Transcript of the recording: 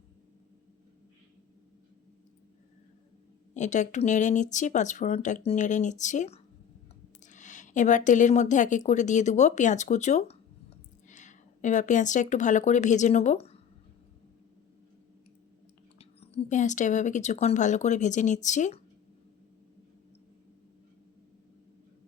এটা একটু নেড়ে নিচ্ছি, পাঁচফোড়নটা একটু নেড়ে নিচ্ছি। এবার তেলের মধ্যে এক এক করে দিয়ে দেবো পেঁয়াজ কুচো। এবার পেঁয়াজটা একটু ভালো করে ভেজে নেব। পেঁয়াজটা এভাবে কিছুক্ষণ ভালো করে ভেজে নিচ্ছি।